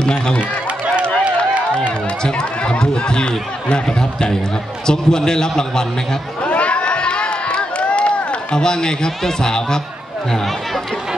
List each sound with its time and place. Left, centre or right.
0.0 s speech: left
1.8 s a man's voice: centre
6.4 s a sound: left